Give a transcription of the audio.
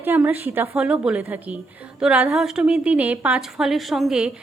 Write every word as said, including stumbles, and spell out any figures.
আমরা সীতাফলও বলে থাকি। তো রাধা অষ্টমীর দিনে পাঁচ ফলের সঙ্গে।